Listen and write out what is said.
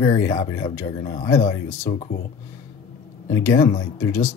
Very happy to have Juggernaut. I thought he was so cool. And again, like, they're just